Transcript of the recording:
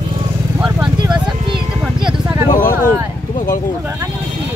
মোৰ ভণ্টিৰ ঘৰ চব কি, এইটো ভণ্টি। তোমাৰ ঘৰ ক'ত? তোমাৰ ঘৰ ক'ত? মোৰ ঘৰ কানিকুছি।